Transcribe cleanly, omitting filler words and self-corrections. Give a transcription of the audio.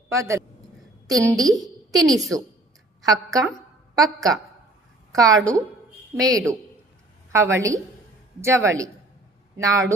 ಬದಲು. ತಿಂಡಿ ತಿನಿಸು, ಹಕ್ಕ ಪಕ್ಕ, ಕಾಡು ಮೇಡು, ಹವಳಿ ಜವಳಿ, ನಾಡು.